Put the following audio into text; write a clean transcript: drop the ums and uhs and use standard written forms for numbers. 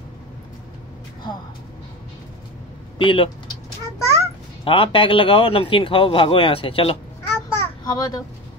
हाँ। P low. हाँ pack लगाओ, नमकीन खाओ, भागो यहाँ से, चलो। हवा दो।